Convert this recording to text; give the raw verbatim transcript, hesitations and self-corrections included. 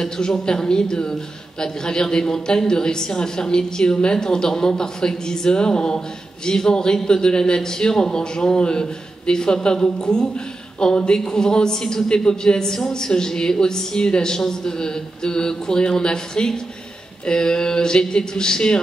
Toujours permis de, bah, de gravir des montagnes, de réussir à faire mille kilomètres en dormant parfois que dix heures, en vivant au rythme de la nature, en mangeant euh, des fois pas beaucoup, en découvrant aussi toutes les populations, parce que j'ai aussi eu la chance de, de courir en Afrique. Euh, j'ai été touchée.